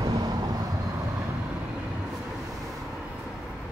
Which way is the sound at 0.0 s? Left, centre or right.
Right.